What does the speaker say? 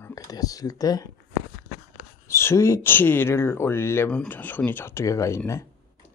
이렇게 됐을 때 스위치를 올리려면 손이 저쪽에 가 있네.